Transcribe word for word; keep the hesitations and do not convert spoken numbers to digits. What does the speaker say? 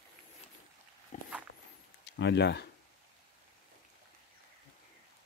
Olha lá.